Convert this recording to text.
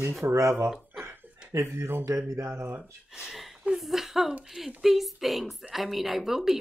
Me forever if you don't get me that hutch. So these things, I mean, I will be